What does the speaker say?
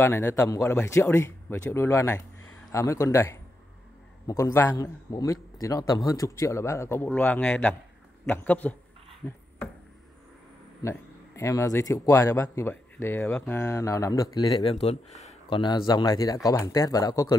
Loa này nó tầm gọi là 7 triệu đi, 7 triệu đôi loa này. Mấy con đẩy, một con vang nữa, bộ mic thì nó tầm hơn chục triệu là bác đã có bộ loa nghe đẳng đẳng cấp rồi. Đấy, em giới thiệu qua cho bác như vậy để bác nào nắm được liên hệ với em Tuấn. Còn dòng này thì đã có bản test và đã có.